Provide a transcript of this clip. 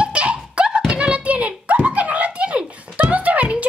¿Qué? ¿Cómo que no la tienen? ¿Cómo que no la tienen? Todo este berrinche.